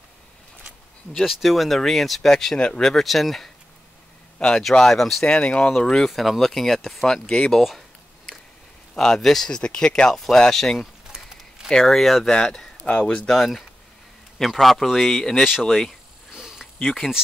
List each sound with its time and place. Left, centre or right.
1.1 s speech: centre
4.4 s speech: centre
5.2 s speech: centre
6.0 s speech: centre
8.9 s speech: centre
9.5 s speech: centre
10.1 s speech: centre
11.1 s a sound: centre
11.8 s speech: centre
12.8 s speech: left
13.3 s speech: centre
16.3 s a sound: centre
16.8 s speech: centre